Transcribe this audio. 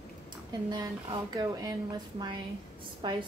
And then I'll go in with my spice.